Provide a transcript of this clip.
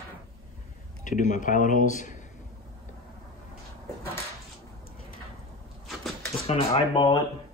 To do my pilot holes. Just kind of eyeball it.